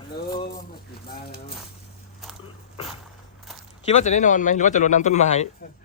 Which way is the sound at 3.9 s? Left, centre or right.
Centre.